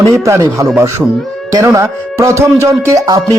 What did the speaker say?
মনে প্রাণে ভালোবাসুন, কেননা প্রথম জনকে আপনি।